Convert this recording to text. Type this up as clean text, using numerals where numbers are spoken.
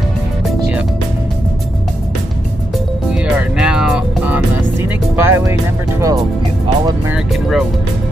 Yep. We are now on the scenic byway number 12, the All-American Road.